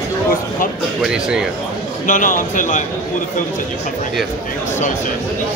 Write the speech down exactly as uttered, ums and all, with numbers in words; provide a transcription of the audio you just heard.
When are you seeing it? No, no, I'm saying like all the films that you're covering. Yeah. So soon.